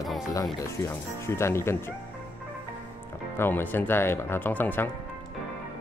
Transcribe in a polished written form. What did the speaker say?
同时让你的续航续战力更久。好，那我们现在把它装上枪。